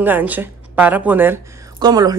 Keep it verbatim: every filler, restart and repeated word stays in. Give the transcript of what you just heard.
Enganche para poner como los